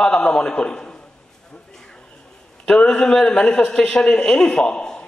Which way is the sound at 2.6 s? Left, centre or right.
Centre.